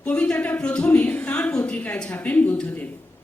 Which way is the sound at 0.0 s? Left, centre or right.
Centre.